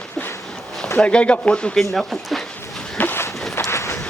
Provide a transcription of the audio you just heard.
લગાઈ ગયા, પોતું કરી નાખું.